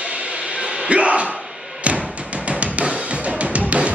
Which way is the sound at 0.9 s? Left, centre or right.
Right.